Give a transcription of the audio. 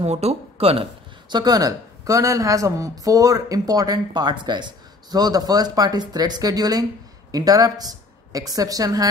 Move to kernel. So kernel has four important parts, guys. So the first part is thread scheduling, interrupts, exception